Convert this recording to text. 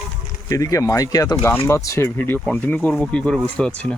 এদিকে মাইকে এত গান বাজছে, ভিডিও কন্টিনিউ করবো কি করে বুঝতে পারছি না।